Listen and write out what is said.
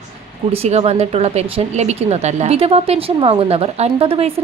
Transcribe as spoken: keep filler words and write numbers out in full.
കുടിശ്ശിക വന്നിട്ടുള്ള pension ലഭിക്കുന്നതല്ല. വിധവാ pension വാങ്ങുന്നവർ അൻപത് വയസ്സിന്.